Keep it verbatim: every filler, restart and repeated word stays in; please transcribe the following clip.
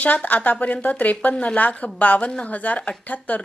देशात आतापर्यंत त्रेपन्न लाख बावन्न हजार अठ्ठ्याहत्तर.